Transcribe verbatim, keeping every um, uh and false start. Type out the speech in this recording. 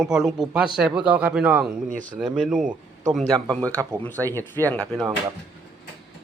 พ่อลุงปู่พาแซ่บเพื่อเก่าครับพี่น้องมื้อนี้เสนอเมนูต้มยำปลาหมึกครับผมใส่เห็ดเฟียงครับพี่น้องครับ